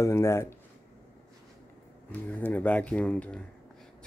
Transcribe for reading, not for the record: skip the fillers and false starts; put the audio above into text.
Other than that, I'm going to vacuum to